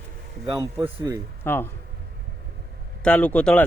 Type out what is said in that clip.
ગામ પસવી. હા, તાલુકો તળાજા.